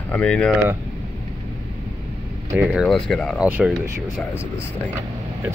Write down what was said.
I mean, here, let's get out. I'll show you the sheer size of this thing.